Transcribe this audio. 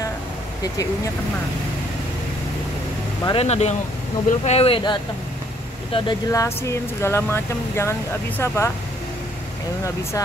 CCU-nya kena. Kemarin ada yang mobil VW datang, kita udah jelasin segala macam, jangan nggak bisa Pak, ya nggak bisa.